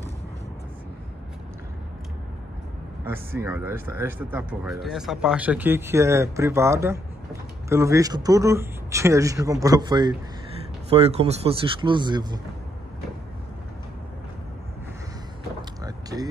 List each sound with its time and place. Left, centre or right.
3.3 s speech: centre
15.8 s door: centre